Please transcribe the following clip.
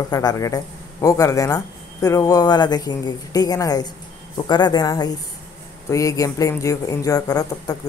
का टारगेट है वो कर देना, फिर वो वाला देखेंगे, ठीक है ना गाइस। तो करा देना गाइस। तो ये game play enjoy करो तब तक।